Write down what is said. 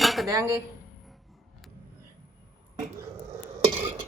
ਢੱਕ ਦਿਆਂਗੇ।